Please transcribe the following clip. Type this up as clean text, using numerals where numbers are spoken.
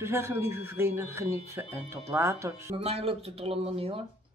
Ze zeggen, lieve vrienden, geniet ze en tot later. Bij mij lukt het allemaal niet hoor.